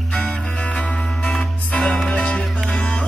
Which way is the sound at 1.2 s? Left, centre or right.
Centre.